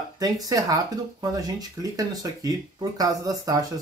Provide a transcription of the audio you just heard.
Tem que ser rápido quando a gente clica nisso aqui por causa das taxas.